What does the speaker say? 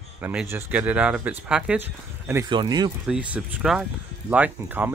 Let me just get it out of its package. And if you're new, please subscribe, like and comment.